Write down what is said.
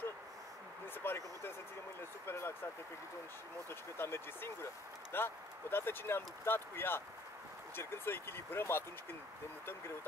Mi se pare că putem să ținem mâinile super relaxate pe ghidon și motocicleta merge singură, da? Odată ce ne-am luptat cu ea, încercând să o echilibrăm atunci când ne mutăm greutatea.